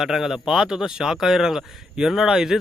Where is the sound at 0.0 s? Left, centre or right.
Centre.